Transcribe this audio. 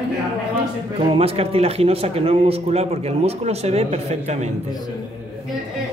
Como más cartilaginosa que no es muscular, porque el músculo se ve perfectamente.